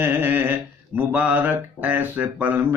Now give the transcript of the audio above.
मुबारक ऐसे पल।